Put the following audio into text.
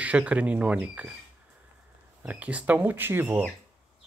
Chácara Ninônica? Aqui está o motivo, ó.